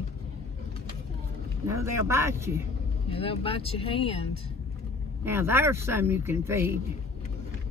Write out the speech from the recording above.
No, they'll bite you. Yeah, they'll bite your hand. Now, there's some you can feed.